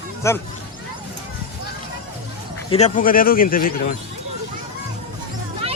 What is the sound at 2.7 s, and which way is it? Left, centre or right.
Speech, centre.